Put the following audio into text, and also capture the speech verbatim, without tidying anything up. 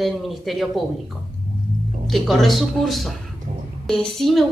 Del Ministerio Público, que corre su curso. Eh, sí me